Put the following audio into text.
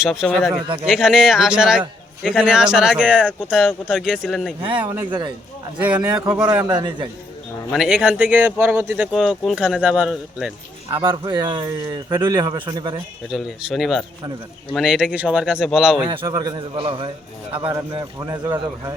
সব সময় থাকে। সবসময় থাকে। এখানে আসার আগে কোথাও কোথাও গিয়েছিলেন নাকি? হ্যাঁ, অনেক জায়গায়, আর যেখানে খবর হয় আমরা নিয়ে যাই। মানে এখান থেকে পরবর্তীতে কোনখানে যাবার প্ল্যান? আবার ফেডুলি হবে শনিবারে। শনিবার। শনিবার। মানে এটা কি সবার কাছে বলা হয়? হ্যাঁ, সবার কাছে বলা হয়, আবার আপনি ফোনে যোগাযোগ হয়।